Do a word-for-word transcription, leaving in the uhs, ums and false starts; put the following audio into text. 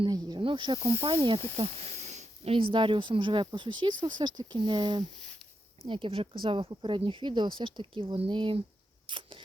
Їжа. Ну, ще компанія тут, він з Даріусом живе по сусідству, все ж таки не, як я вже казала в попередніх відео, все ж таки вони.